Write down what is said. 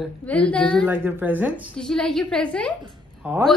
Well done. Did you like your presents? Did you like your present? Oh.